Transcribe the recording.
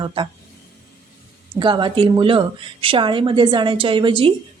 होता. गावातील मुलं शाळेमध्ये जाण्याच्या ऐवजी.